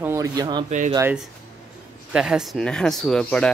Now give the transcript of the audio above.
और यहाँ पे गाइस तहस नहस हुआ पड़ा।